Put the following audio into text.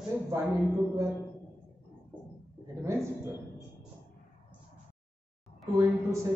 1 into 12, it means 12. 2 into 6.